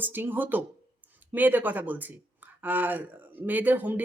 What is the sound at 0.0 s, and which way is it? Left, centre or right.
Speech, right.